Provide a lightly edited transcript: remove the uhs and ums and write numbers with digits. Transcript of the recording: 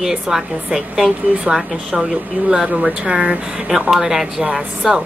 So I can say thank you, so I can show you love in return and all of that jazz. So